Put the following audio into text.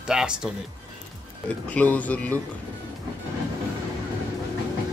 Dust on it. A closer look.